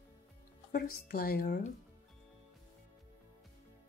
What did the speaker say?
First layer.